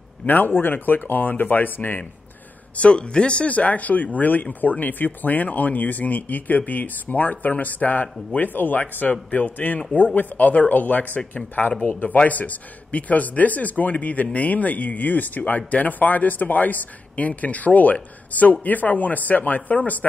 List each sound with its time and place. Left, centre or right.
0.3 s speech: left
2.7 s speech: left
9.0 s speech: left